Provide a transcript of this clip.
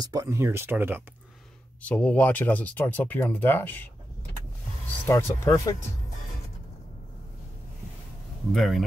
This button here to start it up. So we'll watch it as it starts up here on the dash. Starts up perfect. Very nice.